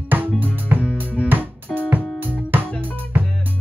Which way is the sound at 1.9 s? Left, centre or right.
Right.